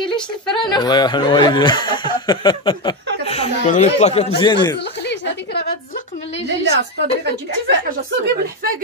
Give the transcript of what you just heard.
ليش ال frein. الله يرحم الوالدين، كونوا les plaquettes مزيانين. تزلقليش هذيك راه غتزلق ملي لا لا، سبادري غتجيك أحسن حاجة. سوقي بالحفاقه.